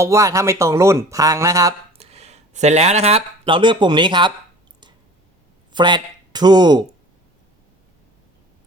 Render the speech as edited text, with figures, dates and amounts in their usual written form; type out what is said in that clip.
ราะว่าถ้าไม่ตรงรุ่นพังนะครับ เสร็จแล้วนะครับ เราเลือกปุ่มนี้ครับ Flash to.